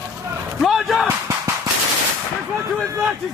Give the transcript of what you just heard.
Roger! There's one to his left. He's